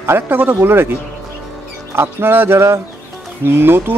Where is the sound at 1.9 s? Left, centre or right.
Right.